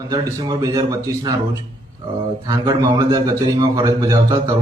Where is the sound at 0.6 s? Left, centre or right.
Centre.